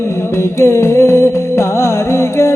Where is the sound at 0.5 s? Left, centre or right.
Left.